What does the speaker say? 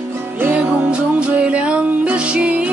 夜空中最亮的星。